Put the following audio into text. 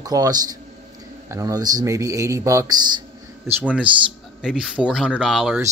Cost, I don't know, this is maybe 80 bucks. This one is maybe $400.